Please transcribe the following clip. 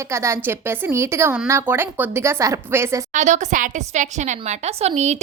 కదా అని చెప్పేసి నీట్గా ఉన్నా కూడా ఇంకొద్దిగా సర్ఫ్ వేసేసి అదొక సాటిస్ఫాక్షన్ అనమాట. So neat.